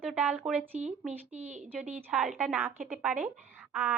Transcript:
ডাল করেছি, মিষ্টি যদি ঝালটা না খেতে পারে। আর।